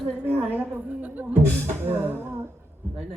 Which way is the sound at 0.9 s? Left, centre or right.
Right.